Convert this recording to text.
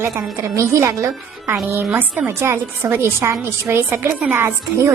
त्यानंतर मीही लागलो आणि मस्त मजा आली. त्यासोबत ईशान, ईश्वरी सगळेजण आज घरी.